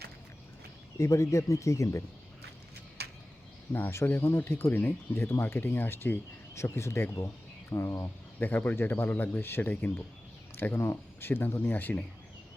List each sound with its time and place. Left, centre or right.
0.9 s speech: left
3.7 s speech: left
6.5 s speech: left
8.4 s speech: left